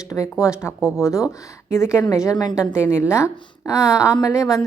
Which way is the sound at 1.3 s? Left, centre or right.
Left.